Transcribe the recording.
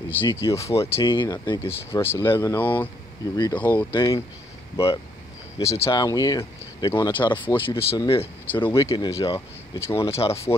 Ezekiel 14, I think it's verse 11 on. You read the whole thing, but this is the time we in. They're going to try to force you to submit to the wickedness, y'all. They're going to try to force